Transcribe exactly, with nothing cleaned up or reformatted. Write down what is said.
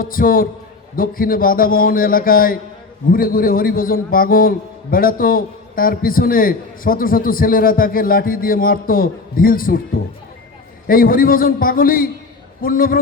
বছর দক্ষিণে বাদাবন এলাকায় ঘুরে ঘুরে হরিভজন পাগল বেড়াতো। তার পিছনে শত শত ছেলেরা তাকে লাঠি দিয়ে মারতো, ঢিল ছুটত। এই হরিভজন পাগলই পূর্ণব্রহ্ম।